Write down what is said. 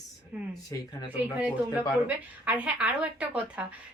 সেইখানে তোমরা পড়তে সেইখানে তোমরা পারো। পড়বে। আর হ্যাঁ, আরো একটা কথা।